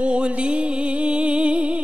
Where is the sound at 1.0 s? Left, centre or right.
Centre.